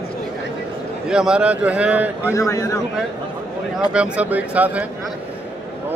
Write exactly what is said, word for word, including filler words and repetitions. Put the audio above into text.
ये हमारा जो है टीम ग्रुप है और यहाँ पे हम सब एक साथ हैं।